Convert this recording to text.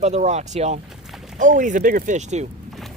By the rocks, y'all. Oh, and he's a bigger fish too.